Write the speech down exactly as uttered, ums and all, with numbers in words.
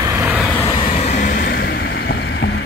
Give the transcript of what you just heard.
(no speech)